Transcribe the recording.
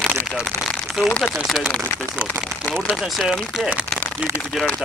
めちゃめちゃあると思って、それ俺たちの試合でも絶対そうだと思う。この俺たちの試合を見て勇気づけられた。